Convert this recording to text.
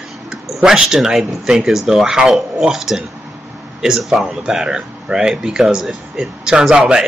The question, I think, is though, how often is it following the pattern, right? Because if it turns out that